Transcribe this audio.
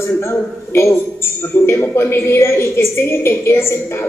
Sentado. No, Temo por mi vida y que esté bien que quede sentado.